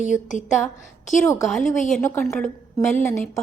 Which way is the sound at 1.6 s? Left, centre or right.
Left.